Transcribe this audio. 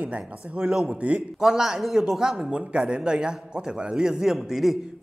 Này nó sẽ hơi lâu một tí. Còn lại những yếu tố khác mình muốn kể đến đây nhá, có thể gọi là lia ria một tí đi.